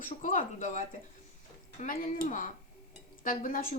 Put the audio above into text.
Шоколаду давати. У мене нема. Так би нашій.